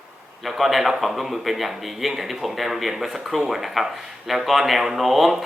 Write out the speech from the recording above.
แล้วก็ได้รับความร่วมมือเป็นอย่างดียิ่งแต่ที่ผมได้เรียนเมื่อสักครู่นะครับ แล้วก็แนวโน้ม